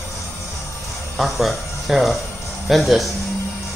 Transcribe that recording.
Aqua, Terra, Ventus.